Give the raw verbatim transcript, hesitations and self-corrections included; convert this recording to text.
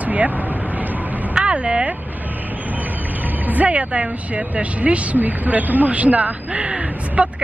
Ale zajadają się też liśćmi, które tu można spotkać.